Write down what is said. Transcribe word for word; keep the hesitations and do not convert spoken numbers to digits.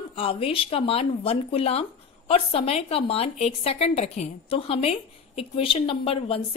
आवेश का मान वन कुलाम और समय का मान एक सेकंड रखें तो हमें equation number one से।